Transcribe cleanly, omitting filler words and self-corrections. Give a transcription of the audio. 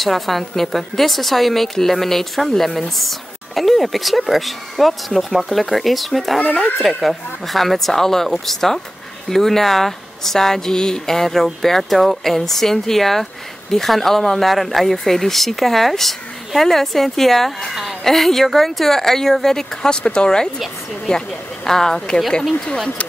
Eraf aan het knippen. This is how you make lemonade from lemons. En nu heb ik slippers. Wat nog makkelijker is met aan- en uittrekken. We gaan met z'n allen op stap. Luna, Saji en Roberto en Cynthia. Die gaan allemaal naar een Ayurvedisch ziekenhuis. Hello, Cynthia. Hi. You're going to a Ayurvedic hospital, right? Yes, we're going to the Ayurvedic Ah, okay. You're coming too, aren't you?